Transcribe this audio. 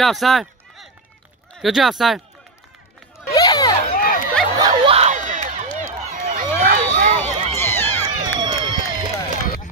Job, Si. Good job, Si. Yeah! Let's go one!